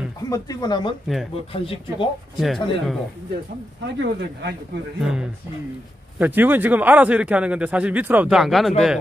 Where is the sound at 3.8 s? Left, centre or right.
Right.